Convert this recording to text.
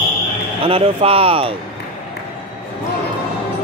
Another foul.